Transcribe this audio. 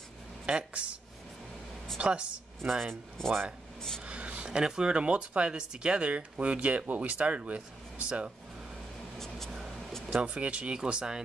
X plus 9y. And if we were to multiply this together, we would get what we started with. So don't forget your equal sign.